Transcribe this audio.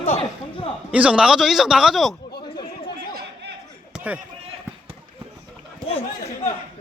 인성 나가줘, 인성 나가줘. 해.